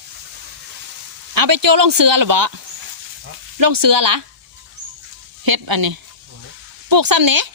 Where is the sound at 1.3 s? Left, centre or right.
Right.